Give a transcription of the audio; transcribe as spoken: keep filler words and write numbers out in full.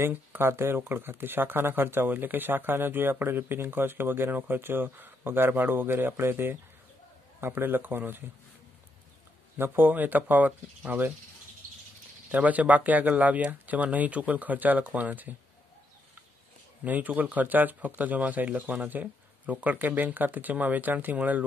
Bank ખાતે, રોકડ ખાતે. શાખાના ખર્ચાઓ એટલે કે શાખાના જોઈએ આપણે રિપેરિંગ ખર્ચ કે વગેરેનો ખર્ચ, પગાર, ભાડું વગેરે આપણે તે આપણે લખવાનો છે. નફો એ તફાવત આવે. ત્યારબાદ છે બાકી આગળ લાવ્યા, જેમાં નહીં ચૂકવેલ ખર્ચા લખવાના છે. નહીં ચૂકવેલ ખર્ચા જ ફક્ત જમા સાઈડ લખવાના છે. રોકડ કે બેંક ખાતે જેમાં વેચાણથી મળેલ.